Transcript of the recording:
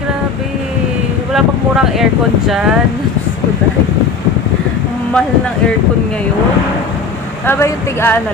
Grabe. Wala pang murang aircon dyan. Diyos ko dahil. Ang mahal ng aircon ngayon. Aba yung tig-ano.